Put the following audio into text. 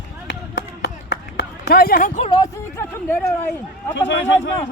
자, 이제 한 골 넣었으니까 좀 내려, 라인. 압박 많이 하지 마. 천천히, 천천히.